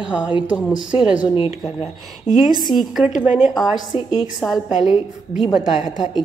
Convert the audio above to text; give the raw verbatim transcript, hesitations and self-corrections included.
हाँ, ये तो मुझसे रेजोनेट कर रहा है। ये सीक्रेट मैंने आज से एक साल पहले भी बताया था। एक।